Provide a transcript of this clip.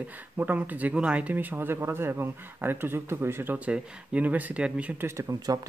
মোটামুটি যে কোনো আইটেমই সহজে করা যায়। এবং আরেকটু যুক্ত করি, সেটা হচ্ছে university admission test এবং জব।